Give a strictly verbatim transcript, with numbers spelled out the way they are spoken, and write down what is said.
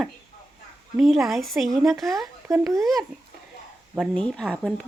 มีหลายสีนะคะเพื่อนๆ วันนี้พาเพื่อน